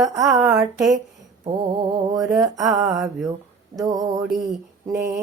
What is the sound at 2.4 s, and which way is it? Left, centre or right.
Music, centre.